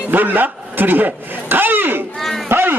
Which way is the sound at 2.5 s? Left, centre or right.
Right.